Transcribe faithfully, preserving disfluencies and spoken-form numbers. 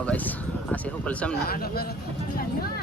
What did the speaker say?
Guys, આ છે હુકલ સમના.